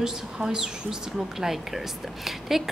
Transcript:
How it should look like first. Take.